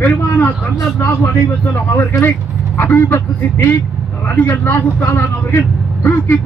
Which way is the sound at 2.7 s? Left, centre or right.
Left.